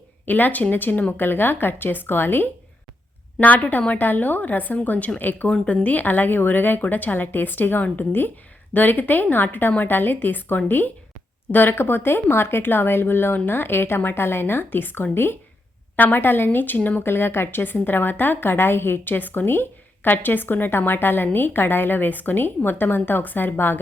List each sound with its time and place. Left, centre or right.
0.3 s a woman's voice: left
3.4 s a woman's voice: left
17.0 s speech: left